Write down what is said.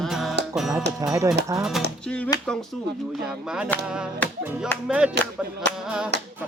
กดไลค์กดแชร์ให้ด้วยนะครับ ชีวิตต้องสู้อยู่อย่างมานา ไม่ยอมแม้เจอปัญหา